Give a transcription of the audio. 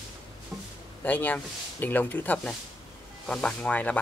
Đấy anh em, đỉnh lồng chữ thập này. Còn bản ngoài là bản.